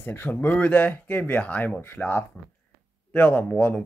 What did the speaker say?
Sind schon müde, gehen wir heim und schlafen. Ja, dann morgen.